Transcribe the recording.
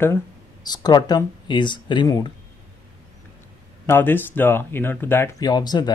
Scrotum is removed. Now this, the to that we observe.